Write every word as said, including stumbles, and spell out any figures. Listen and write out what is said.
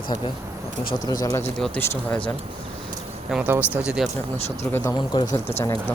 থাকে, আপনি শত্রুর জ্বালায় যদি অতিষ্ঠ হয়ে যান, এমত অবস্থায় যদি আপনি আপনার শত্রুকে দমন করে ফেলতে চান একদম।